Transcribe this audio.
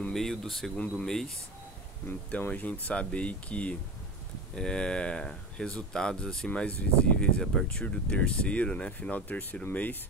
No meio do segundo mês, então a gente sabe aí que resultados assim mais visíveis a partir do terceiro, né, final do terceiro mês.